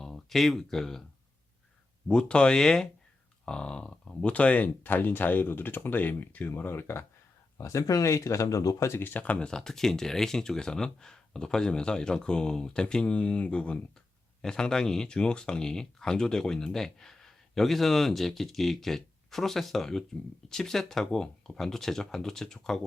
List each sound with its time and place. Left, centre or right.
0.0 s speech: centre
2.0 s speech: centre
6.5 s speech: left
7.6 s speech: left
8.9 s speech: left
9.5 s speech: centre